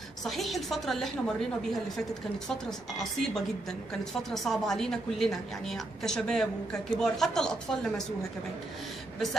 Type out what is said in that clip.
صحيح الفترة اللي إحنا مرينا بيها اللي فاتت كانت فترة عصيبة جدا، وكانت فترة صعبة علينا كلنا، يعني كشباب وككبار، حتى الأطفال لمسوها كمان. بس.